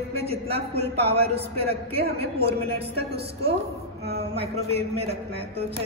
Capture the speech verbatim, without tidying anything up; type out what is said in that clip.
में जितना full power उस पर रख के हमें फोर मिनट्स तक उसको माइक्रोवेव में रखना है। तो।